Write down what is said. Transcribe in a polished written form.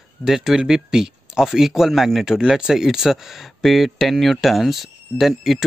That will be P of equal magnitude. Let's say it's a P 10 newtons, then it